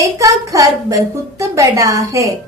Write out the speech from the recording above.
का घर बहुत बड़ा है.